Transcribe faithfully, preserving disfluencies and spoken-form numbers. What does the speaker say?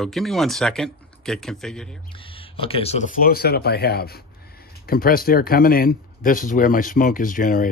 So give me one second, get configured here. Okay, so the flow setup I have, compressed air coming in. This is where my smoke is generated.